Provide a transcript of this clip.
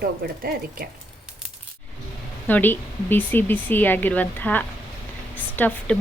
ಹೋಗ್ಬಿಡುತ್ತೆ ಅದಕ್ಕೆ. ನೋಡಿ, ಬಿಸಿ ಬಿಸಿಯಾಗಿರುವಂತಹ ಸ್ಟಫ್ಡ್.